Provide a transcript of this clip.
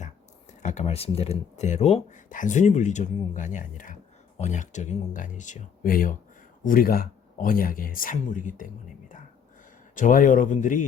아까 말씀드린 대로 단순히 물리적인 공간이 아니라 언약적인 공간이죠. 왜요? 우리가 언약의 산물이기 때문입니다. 저와 여러분들이.